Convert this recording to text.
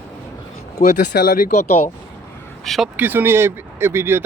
কুয়েতের স্যালারি কত, সব কিছু নিয়ে এই ভিডিওতে।